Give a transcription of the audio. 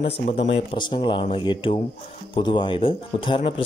സംബന്ധമായ പ്രശ്നങ്ങളാണ് ഏറ്റവും പൊതുവായത്. ഉദ്ധാരണ.